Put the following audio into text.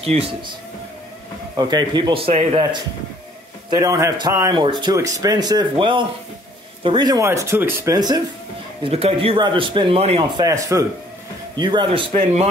Excuses. Okay, people say that they don't have time or it's too expensive. Well, the reason why it's too expensive is because you'd rather spend money on fast food. You'd rather spend money.